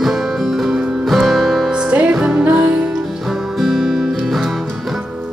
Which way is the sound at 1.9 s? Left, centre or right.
Centre.